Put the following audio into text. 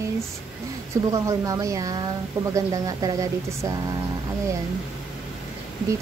Subukan ko rin mamaya kung maganda nga talaga dito sa ano yan. Dito.